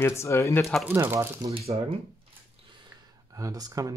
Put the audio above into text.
Jetzt in der Tat unerwartet, muss ich sagen. Das kam in